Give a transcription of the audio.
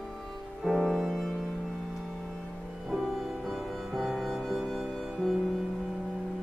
(no speech)